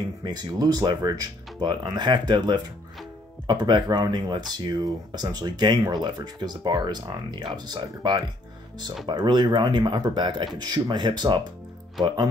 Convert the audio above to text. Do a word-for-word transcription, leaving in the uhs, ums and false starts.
Makes you lose leverage, but on the hack deadlift, upper back rounding lets you essentially gain more leverage because the bar is on the opposite side of your body. So by really rounding my upper back, I can shoot my hips up, but